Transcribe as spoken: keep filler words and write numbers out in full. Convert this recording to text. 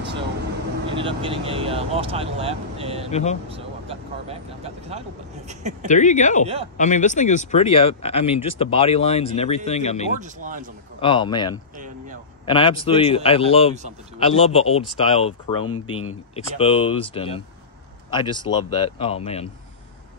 So ended up getting a uh, lost title app, and Uh-huh. so I've got the car back and I've got the title back. There you go. Yeah. I mean, this thing is pretty. I, I mean, just the body lines and everything. I mean, gorgeous lines on the car. Oh man. And you know, And I absolutely, I love, I love the old style of chrome being exposed, and Yep. I just love that. Oh man.